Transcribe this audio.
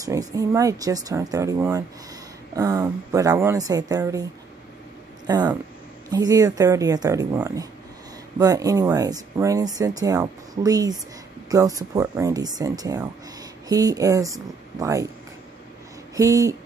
He might just turn 31, but I want to say 30. He's either 30 or 31. But anyways, Randy Santel, please go support Randy Santel. He is like, he